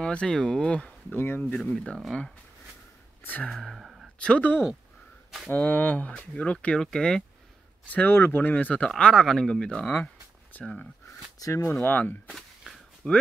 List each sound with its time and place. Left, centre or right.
0.0 s speech: centre
1.1 s speech: left
1.6 s speech: centre
3.4 s a sound: centre
3.8 s a sound: centre
4.2 s speech: centre
7.8 s speech: left
11.3 s speech: left
11.8 s speech: left